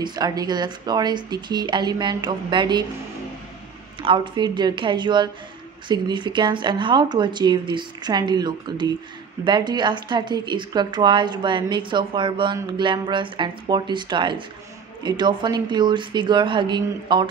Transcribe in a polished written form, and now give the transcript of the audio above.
This article explores the key element of baddie outfit, their casual significance, and how to achieve this trendy look. The baddie aesthetic is characterized by a mix of urban, glamorous, and sporty styles. It often includes figure-hugging